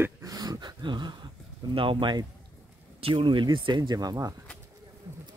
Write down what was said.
Now my tune will be changed, mama.